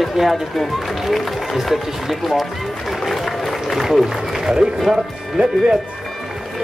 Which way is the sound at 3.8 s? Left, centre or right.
Centre.